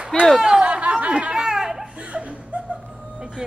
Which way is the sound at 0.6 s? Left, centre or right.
Right.